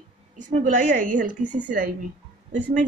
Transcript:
इसमें गुलाई आएगी हल्की सी सिलाई में, तो इसमें।